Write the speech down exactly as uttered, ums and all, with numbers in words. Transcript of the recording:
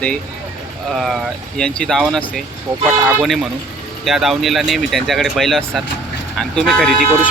ते अ, यांची दावण असते पोपट आगोने म्हणून. त्या दावणीला नेहमी त्यांच्याकडे बैल असतात आणि तुम्ही खरेदी करू.